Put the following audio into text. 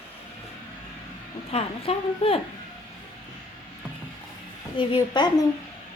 ถาดนะคะเพื่อนๆ รีวิวแป๊บนึง